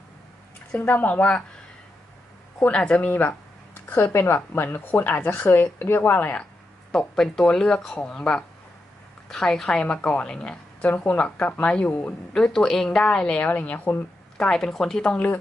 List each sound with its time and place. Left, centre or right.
0.7 s speech: left
2.6 s a woman's voice: centre
3.1 s speech: left
6.9 s a woman's voice: centre
12.4 s a woman's voice: centre
14.4 s a woman's voice: centre